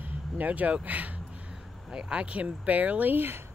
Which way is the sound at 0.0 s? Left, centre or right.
Right.